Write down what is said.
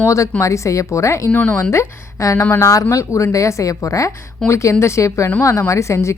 மோதக் மாதிரி செய்ய போகிறேன். இன்னொன்று வந்து நம்ம நார்மல் உருண்டையாக செய்ய போகிறேன். உங்களுக்கு எந்த ஷேப் வேணுமோ அந்த மாதிரி செஞ்சு.